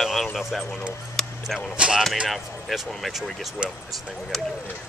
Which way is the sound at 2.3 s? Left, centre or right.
Centre.